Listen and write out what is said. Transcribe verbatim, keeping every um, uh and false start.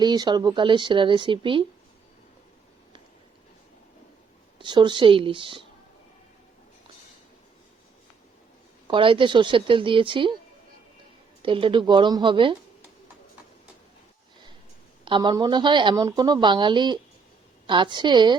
সর্বকালের সেরা রেসিপি সর্ষে ইলিশ। কড়াইতে সর্ষের তেল দিয়েছি, তেলটা একটু গরম হবে। আমার মনে হয় এমন কোনো বাঙালি আছে।